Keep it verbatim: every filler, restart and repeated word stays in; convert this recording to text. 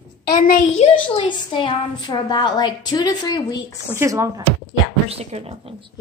And they usually stay on for about like two to three weeks. Which is a long time. Yeah. For sticker nail things.